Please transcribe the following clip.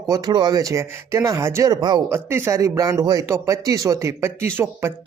કોથળો આવે છે. તેના હાજર ભાવ અતિ સારી બ્રાન્ડ હોય તો 2500થી 2550.